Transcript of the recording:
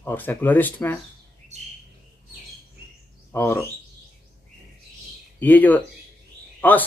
और सेकुलरिस्ट में। और ये जो